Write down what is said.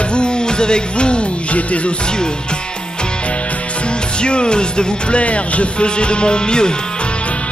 Vous, avec vous, j'étais aux cieux. Soucieuse de vous plaire, je faisais de mon mieux.